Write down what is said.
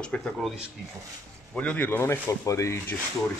Spettacolo di schifo. Voglio dirlo, non è colpa dei gestori.